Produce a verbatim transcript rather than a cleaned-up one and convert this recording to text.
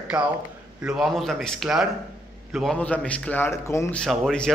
Cacao lo vamos a mezclar, lo vamos a mezclar con sabores y